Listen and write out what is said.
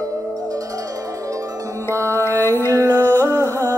Mai lỡ.